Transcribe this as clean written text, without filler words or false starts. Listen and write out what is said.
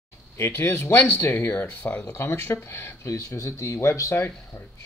It is Wednesday here at Fido the Comic Strip. Please visit the website.